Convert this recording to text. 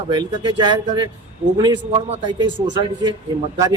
વહેલી તકે જાહેર કરે. 19 વોર્ડમાં કઈ કઈ સોસાયટી છે એ મતદાર.